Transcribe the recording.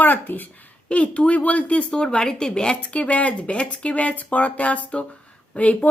পড়াতিস? এই তুই বলতিস তোর বাড়িতে ব্যাচকে ব্যাচ, ব্যাচকে ব্যাচ পড়াতে আসতো, এই।